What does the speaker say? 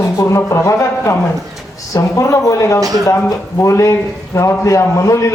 संपूर्ण प्रभागात काम आहे. संपूर्ण बोलेगावचे डांब, बोले गावातले या मनोली.